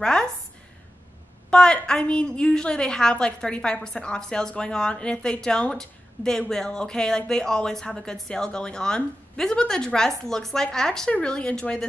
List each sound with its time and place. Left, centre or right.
0.0 s a woman's voice: centre
1.5 s a woman's voice: centre